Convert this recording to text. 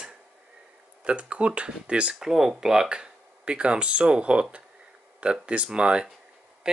That could this glow plug become so hot that this my